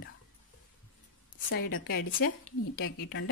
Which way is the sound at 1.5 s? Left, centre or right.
Left.